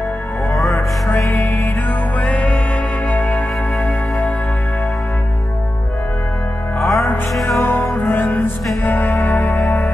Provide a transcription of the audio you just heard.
Or trade away our children's day.